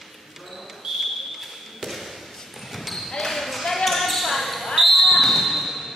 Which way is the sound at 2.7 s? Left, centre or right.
Centre.